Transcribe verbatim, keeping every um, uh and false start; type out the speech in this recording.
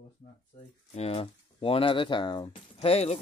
It's not safe. Yeah, one at a time. Hey, look.